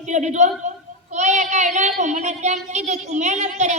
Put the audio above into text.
દીધો? કોઈએ કાંઈ ન આપ્યું. મને તેમ કીધું, તું મહેનત કરે.